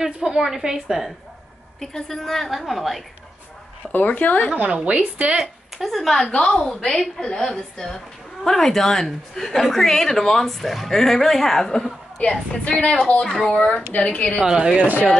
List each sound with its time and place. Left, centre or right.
0.0 s a woman's voice: centre
1.8 s a woman's voice: centre
3.9 s speech: left
4.6 s speech: right
5.4 s speech: centre
6.2 s a woman's voice: centre
12.3 s a woman's voice: centre
14.4 s speech: centre